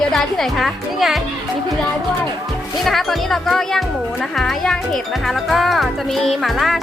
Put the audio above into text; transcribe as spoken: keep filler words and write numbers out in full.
ดียวดายที่ไหนคะ นี่ไง มีคุณยายด้วย นี่นะคะ ตอนนี้เราก็ย่างหมูนะคะ ย่างเห็ดนะคะ แล้วก็จะมีหม่าล่า